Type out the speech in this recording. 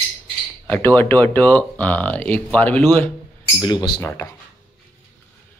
हटो हटो हटो। हाँ, एक पार ब्लू है, ब्लू पसनाटा।